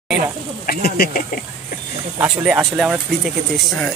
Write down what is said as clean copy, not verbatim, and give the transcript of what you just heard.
না, আসলে আসলে আমরা ফ্রিতে খেতে এসেছি।